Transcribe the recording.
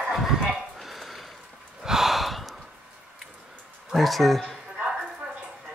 I need to.